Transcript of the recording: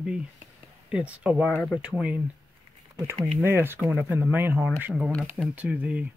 It's a wire between this going up in the main harness and going up into the